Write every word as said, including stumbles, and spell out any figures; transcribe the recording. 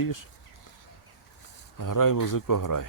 Грай, музико, грай.